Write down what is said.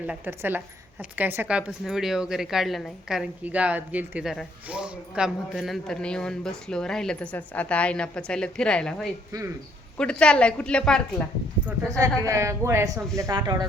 तर चला, आज काय सकाळपासून व्हिडिओ वगैरे काढला नाही, कारण की गावात गेलते, जरा काम होतं. नंतर येऊन बसलो, राहिलं तसंच. आता आई नाप्पा चाललं फिरायला. होय, कुठं चाललाय? कुठल्या पार्कला? कुठं जाते? गोळ्या संपल्या तर आठवडा.